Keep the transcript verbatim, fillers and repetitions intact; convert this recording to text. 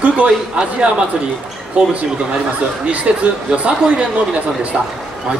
福恋アジア祭りホームチームとなります西鉄よさこい連の皆さんでした。毎